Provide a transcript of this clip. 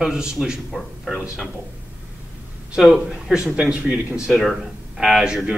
Propose a solution for it. Fairly simple. So here's some things for you to consider as you're doing.